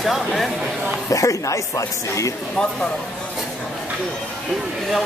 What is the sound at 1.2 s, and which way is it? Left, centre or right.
A woman's voice, left.